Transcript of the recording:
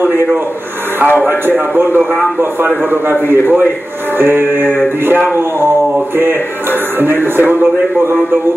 Ero a bordo campo a fare fotografie, poi diciamo che nel secondo tempo sono dovuto